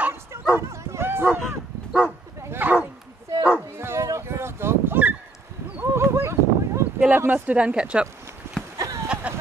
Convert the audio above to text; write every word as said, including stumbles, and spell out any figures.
You'll have mustard and ketchup.